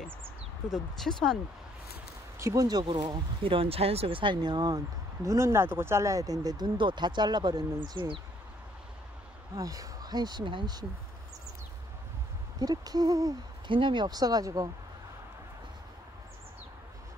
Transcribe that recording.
그래도 최소한 기본적으로 이런 자연 속에 살면 눈은 놔두고 잘라야 되는데 눈도 다 잘라버렸는지. 아휴, 한심해 한심. 이렇게 개념이 없어가지고.